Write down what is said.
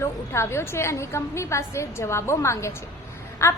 ઉઠાવ્યો છે અને કંપની પાસે જવાબો માંગ્યા છે. આ.